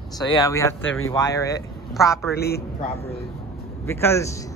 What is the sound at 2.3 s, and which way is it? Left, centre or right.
Speech, left.